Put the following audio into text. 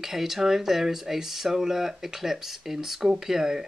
UK time, there is a solar eclipse in Scorpio.